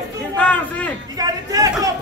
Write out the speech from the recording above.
He's dancing. You got to take up.